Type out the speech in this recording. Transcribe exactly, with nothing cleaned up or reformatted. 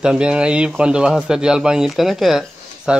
También ahí cuando vas a hacer ya albañil tienes que saber.